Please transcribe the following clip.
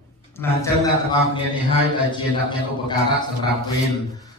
ណាអញ្ចឹងអ្នកទាំងអស់គ្នានេះហើយដែលជាអ្នកមានឧបការៈសម្រាប់វេន។